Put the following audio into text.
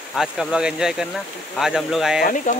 आज का blog enjoy करना। आज हम लोग आए हैं।